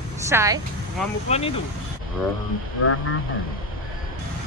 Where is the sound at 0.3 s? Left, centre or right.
Centre.